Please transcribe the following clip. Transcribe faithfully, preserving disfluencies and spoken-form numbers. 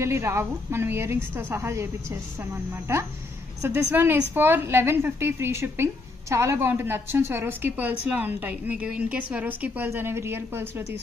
రావు, మనం ఇయర్ రింగ్స్తో సహా చేపించేస్తాం అనమాట. So this one is for eleven fifty free shipping. చాలా బాగుంటుంది, అచ్చం స్వరోస్కి పర్ల్స్లో ఉంటాయి. మీకు in case Swarovski pearls అనేవి రియల్ పర్ల్స్లో తీసుకు.